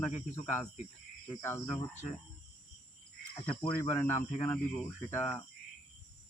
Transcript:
আপনাকে কিছু কাজ দিব। সেই কাজটা হচ্ছে একটা পরিবারের নাম ঠিকানা দিব, সেটা।